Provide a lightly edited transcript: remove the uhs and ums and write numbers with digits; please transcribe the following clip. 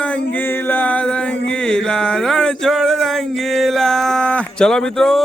રંગીલા રંગીલા રણછોડ રંગીલા. ચલો મિત્રો.